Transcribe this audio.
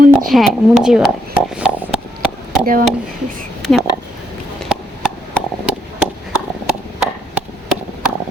হ্যাঁ, মুঞ্জি বলে। দেওয়া। নাও।